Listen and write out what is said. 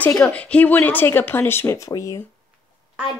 He wouldn't take a punishment for you. I